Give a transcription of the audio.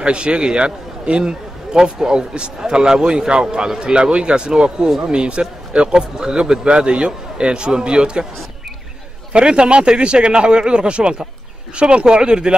Waxay sheegayaan in qofku uu tallaabooyinkaa u qaado. Tallaabooyinkaasina waa kuwa ugu muhiimsan ee qofku kaga badbaadayo shuban biyoodka. Fariintan maanta idiin sheegayna waxa weeye cudurka shubanka. Shubanku waa cudur dilaa.